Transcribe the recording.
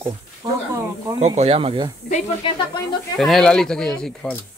Coco. Coco llama, ¿qué? ¿Y por qué está poniendo que? Tenés la lista aquí, así, cabal.